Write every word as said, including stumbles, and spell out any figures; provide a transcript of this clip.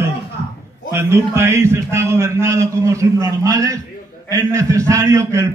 Cuando un país está gobernado como subnormales, es necesario que el